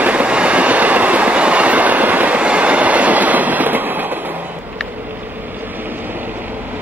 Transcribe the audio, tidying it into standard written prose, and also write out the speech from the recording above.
(no speech)